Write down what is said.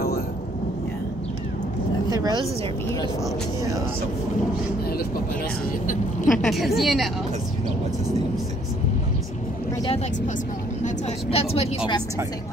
Yeah. The roses are beautiful too. So Because you know. Because you know what's his name sings something about My dad likes Post Malone. That's what he's referencing.